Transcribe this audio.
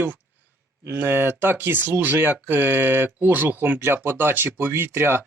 Так і служить як кожухом для подачі повітря.